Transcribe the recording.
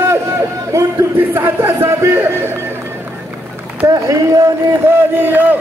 منذ 9 أسابيع. تحية نضالية.